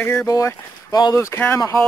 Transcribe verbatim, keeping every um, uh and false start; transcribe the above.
Here, boy. All those Camaha.